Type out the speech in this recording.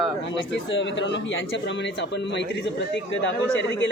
नक्कीच मित्रांनो, यांच्याप्रमाणेच आपण मैत्रीचं प्रतीक दाखवून शर्यती केलं.